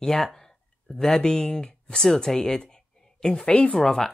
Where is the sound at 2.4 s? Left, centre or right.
Left.